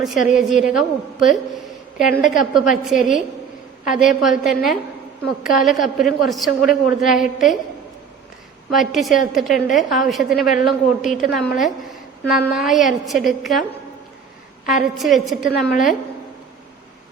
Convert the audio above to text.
ചെറിയ ജീരകം, ഉപ്പ്, 2 കപ്പ് പച്ചരി, അതേപോലെ തന്നെ 3/4 കപ്പിലും കുറച്ചും കൂടി കൂടുതലായിട്ട് വറ്റി ചേർത്തിട്ടുണ്ട്. ആവശ്യത്തിന് വെള്ളം കൂട്ടിയിട്ട് നമ്മൾ നന്നായി അരച്ചെടുക്കുക. അരച്ച് വെച്ചിട്ട് നമ്മൾ